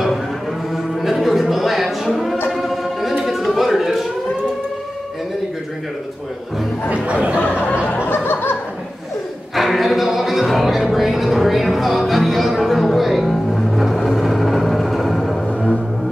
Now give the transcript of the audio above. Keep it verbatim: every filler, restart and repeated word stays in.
And then he'd go hit the latch, and then he'd get to the butter dish, and then he'd go drink out of the toilet. Adam had a dog, and the dog had a brain, and the brain thought that he ought to run away.